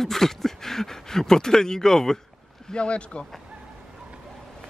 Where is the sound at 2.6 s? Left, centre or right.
Left.